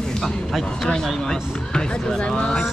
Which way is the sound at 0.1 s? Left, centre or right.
Centre.